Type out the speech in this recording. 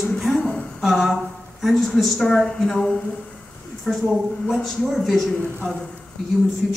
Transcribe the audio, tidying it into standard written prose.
To the panel. I'm just going to start, first of all, what's your vision of the human future?